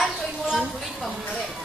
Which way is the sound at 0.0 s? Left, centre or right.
Centre.